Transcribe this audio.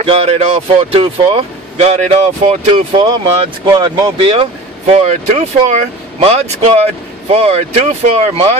Got it all 424. Got it all 424. Mod Squad Mobile 424. Mod Squad 424. Mod.